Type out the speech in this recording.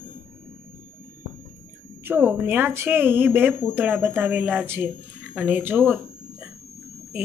જો ત્યાં છે એ બે પૂતળા બતાવેલા છે અને જો.